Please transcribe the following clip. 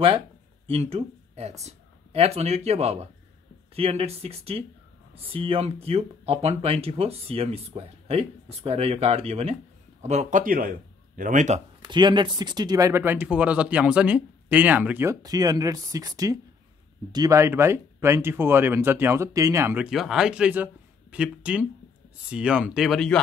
Square into H. H भनेको के भयो अब? 360 cm cube upon 24 cm square है। स्क्वायर र यो काटिदियो भने अब कति रह्यो हेरौँ है त। 360 divide by 24 गर्दा जति आउँछ नि त्यही नै हाम्रो के हो, 360 divide by 24 गऱ्यो भने जति आउँछ त्यही नै हाम्रो के हो, हाइट रहेछ 15 cm। त्यही भएर यो।